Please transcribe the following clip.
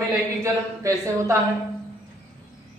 लैंगिक जनन कैसे होता है?